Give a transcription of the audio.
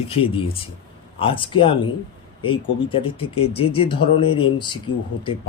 লিখিয়ে দিয়েছি। আজকে আমি এই কবিতাটি থেকে যে যে ধরনের এমসিকিউ হতে